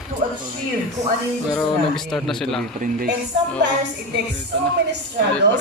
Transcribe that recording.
To achieve kung ano yung gusto natin. Pero nag-start na sila. Pa rin, guys. And sometimes it takes so many struggles.